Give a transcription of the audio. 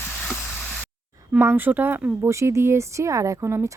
মাংসটা বসিয়ে দিয়ে এসেছি, আর এখন আমি।